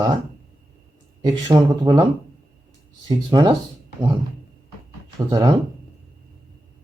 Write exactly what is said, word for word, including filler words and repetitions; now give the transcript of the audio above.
X সমান কত পেলাম? Six minus one. সুতরাং।